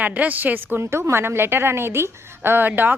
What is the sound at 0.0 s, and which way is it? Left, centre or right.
Speech, right.